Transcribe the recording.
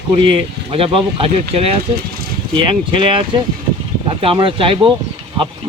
করিয়ে মজা পাবো। কাজের ছেলে আছে, ইয়াং ছেলে আছে, তাতে আমরা চাইবো।